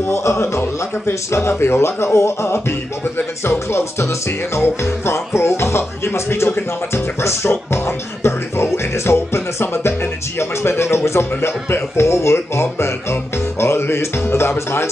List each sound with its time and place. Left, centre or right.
0.0 s speech: left